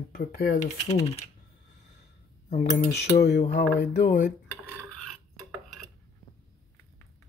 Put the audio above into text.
Prepare the food. I'm going to show you how I do it.